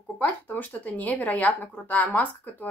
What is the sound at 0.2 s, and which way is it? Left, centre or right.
Speech, left.